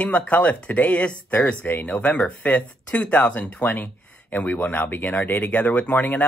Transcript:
Micallef. Today is Thursday, November 5th, 2020, and we will now begin our day together with morning